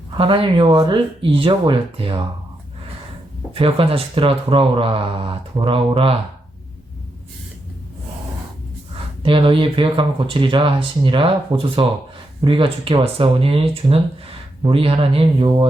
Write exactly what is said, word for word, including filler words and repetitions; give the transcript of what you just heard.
하나님 여호와를 잊어버렸대요. 배역한 자식들아, 돌아오라, 돌아오라. 내가 너희의 배역함을 고치리라 하시니라. 보소서, 우리가 주께 왔사오니 주는 우리 하나님 여호와.